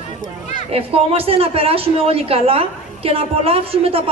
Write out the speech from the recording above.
Ευχόμαστε να περάσουμε όλοι καλά και να απολαύσουμε τα